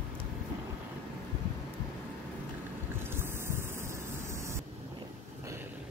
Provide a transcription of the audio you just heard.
(no speech)